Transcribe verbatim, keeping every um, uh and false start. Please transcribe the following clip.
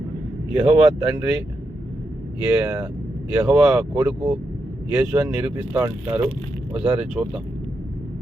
యెహోవా తండ్రి, యెహోవా కొడుకు యేసు అని నిరూపిస్తా అంటున్నారు. ఒకసారి చూద్దాం.